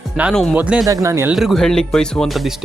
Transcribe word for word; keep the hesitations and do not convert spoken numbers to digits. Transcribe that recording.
ನಾನು ಮೊದಲನೇದಾಗಿ ನಾನು ಎಲ್ರಿಗೂ ಹೇಳಲಿಕ್ಕೆ ಬಯಸುವಂಥದ್ದಿಷ್ಟೇ.